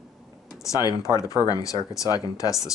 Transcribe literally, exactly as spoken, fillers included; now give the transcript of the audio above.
It's not even part of the programming circuit, so I can test this.